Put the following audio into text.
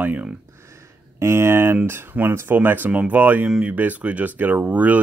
And when it's full maximum volume, you basically just get a really,